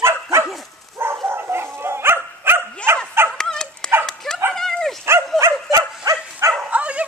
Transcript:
Go get it. Yes, come on. Come on, Irish. Come on. Oh, you're